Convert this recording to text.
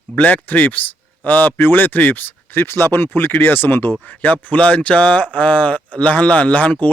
Black thrips, पिवळे thrips, थ्रिप्सला आपण फुलकिडी असं म्हणतो. ह्या फुलांच्या लहान लहान लहान कोवळ्या.